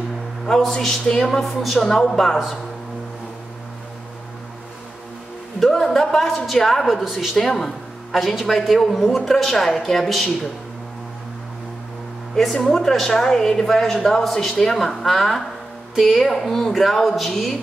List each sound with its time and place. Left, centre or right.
0.5 s a man's voice: centre
5.6 s a man's voice: centre
7.3 s a man's voice: centre
12.4 s a woman's voice: centre